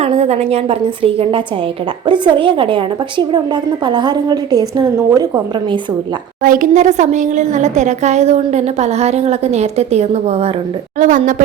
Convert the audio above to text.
കാണുന്നതാണ് ഞാൻ പറഞ്ഞ ശ്രീകണ്ഠ ചായക്കട. ഒരു ചെറിയ കടയാണ്, പക്ഷെ ഇവിടെ ഉണ്ടാക്കുന്ന പലഹാരങ്ങളുടെ ടേസ്റ്റിനൊന്നും ഒരു കോംപ്രമൈസും ഇല്ല. വൈകുന്നേര സമയങ്ങളിൽ നല്ല തിരക്കായതുകൊണ്ട് തന്നെ പലഹാരങ്ങളൊക്കെ നേരത്തെ തീർന്നു പോവാറുണ്ട്. ഞങ്ങൾ വന്നപ്പോൾ.